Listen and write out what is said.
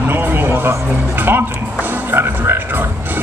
Normal taunting kind of trash talk.